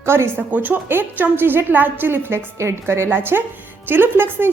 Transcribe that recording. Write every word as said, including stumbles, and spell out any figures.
કરી શકો છો. એક ચમચી જેટલા chilli flakes add કરેલા છે. ચીલી ફ્લેક્સની.